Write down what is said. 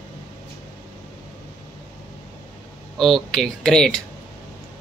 Okay, great.